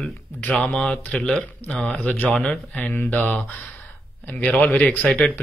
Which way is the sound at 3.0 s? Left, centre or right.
Left.